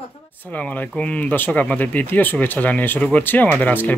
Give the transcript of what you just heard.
আসসালামু আলাইকুম দর্শক, আপনাদের প্রীতি ও শুভেচ্ছা জানিয়ে শুরু করছি আমাদের আজকের।